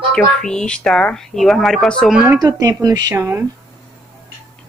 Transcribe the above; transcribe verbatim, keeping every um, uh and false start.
Que eu fiz, tá? E o armário passou muito tempo no chão.